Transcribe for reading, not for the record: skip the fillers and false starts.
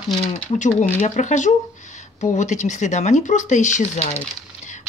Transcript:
Утюгом я прохожу по вот этим следам, они просто исчезают.